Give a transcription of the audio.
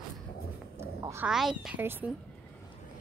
Oh, hi, person.